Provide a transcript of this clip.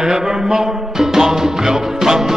Evermore on milk from the